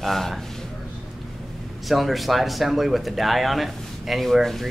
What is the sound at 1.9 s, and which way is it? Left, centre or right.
Speech, centre.